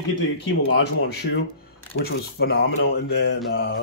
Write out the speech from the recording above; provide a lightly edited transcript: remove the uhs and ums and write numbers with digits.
Get the Akeem Olajuwon shoe, which was phenomenal, and then